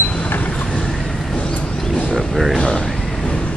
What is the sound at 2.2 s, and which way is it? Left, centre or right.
Speech, centre.